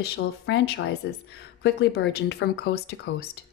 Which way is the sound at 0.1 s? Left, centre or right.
Left.